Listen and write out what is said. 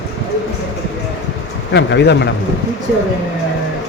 Madam, Kavitha madam. Teacher.